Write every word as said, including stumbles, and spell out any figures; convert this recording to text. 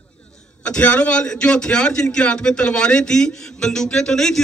हथियारों वाले, जो हथियार जिनके हाथ में तलवारें थी, बंदूकें तो नहीं थी।